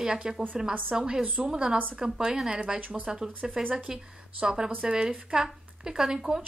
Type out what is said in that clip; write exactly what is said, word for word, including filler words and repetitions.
E aqui a confirmação, resumo da nossa campanha, né? Ele vai te mostrar tudo que você fez aqui, só para você verificar. Clicando em continuar.